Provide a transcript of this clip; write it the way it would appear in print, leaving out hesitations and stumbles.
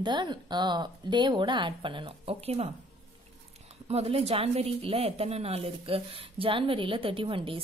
டேவோட add பண்ணணும். ஓகேவா? முதல்ல ஜான்வரியில் எத்தனை நாள் இருக்கு? ஜான்வரியில் 31 டேஸ்.